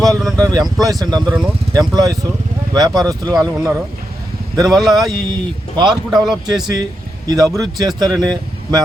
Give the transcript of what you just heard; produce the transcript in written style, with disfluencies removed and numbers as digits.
వాళ్ళు ఉన్నారు ఎంప్లాయీస్ అండి, అందరూ ఎంప్లాయీస్, వ్యాపారస్తులు వాళ్ళు ఉన్నారు. దీనివల్ల ఈ పార్కు డెవలప్ చేసి ఇది అభివృద్ధి చేస్తారని మేము.